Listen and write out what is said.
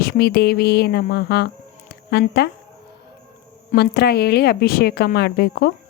ಲಕ್ಷ್ಮೀ ದೇವಿಯೇ ನಮಃ ಅಂತ ಮಂತ್ರ ಹೇಳಿ ಅಭಿಷೇಕ ಮಾಡಬೇಕು.